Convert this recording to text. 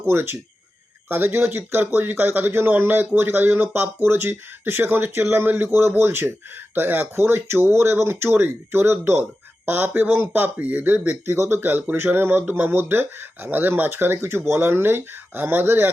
করেছি, কাদের জন্য চিৎকার করেছি, কাদের জন্য অন্যায় করেছি, কাদের জন্য পাপ করেছি, তো সেখানে চেল্লামেল্লি করে বলছে। তা এখন ওই চোর এবং চোরই, চোরের দল, পাপ এবং পাপী, এদের ব্যক্তিগত ক্যালকুলেশনের মধ্যে আমাদের মাঝখানে কিছু বলার নেই। আমাদের।